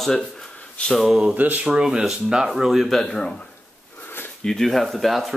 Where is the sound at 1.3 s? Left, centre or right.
Right.